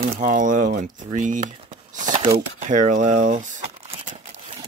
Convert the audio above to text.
Holo and 3 scope parallels.